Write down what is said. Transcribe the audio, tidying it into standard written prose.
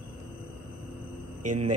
In the